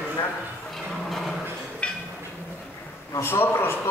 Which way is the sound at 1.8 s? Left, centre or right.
Centre.